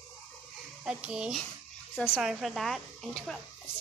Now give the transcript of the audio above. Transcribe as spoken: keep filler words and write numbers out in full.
Okay, so sorry for that interrupt.